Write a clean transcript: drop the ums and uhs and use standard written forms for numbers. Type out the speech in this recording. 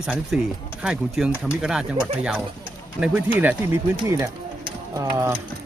34 ค่ายขุนเจืองธรรมิกราชจังหวัดพะเยา ในพื้นที่เนี่ยที่มีพื้นที่เนี่ย